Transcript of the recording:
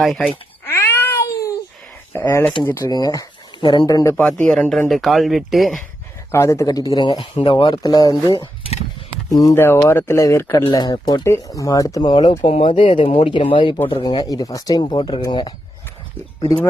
Hi hi, வேலை செஞ்சிட்ருக்குங்க. இந்த ரெண்டு ரெண்டு பாத்தி ரெண்டு ரெண்டு கால் விட்டு காதத்து கட்டிட்டு இருக்கிறேங்க. இந்த ஓரத்தில் வந்து இந்த ஓரத்தில் வேர்க்கடலை போட்டு அடுத்த உழவு போகும்போது அதை மூடிக்கிற மாதிரி போட்டிருக்குங்க. இது ஃபஸ்ட் டைம் போட்டிருக்குங்க. இதுக்கு.